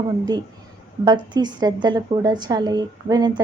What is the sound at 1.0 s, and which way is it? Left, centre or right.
A woman's voice, centre.